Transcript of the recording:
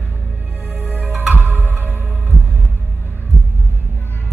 (no speech)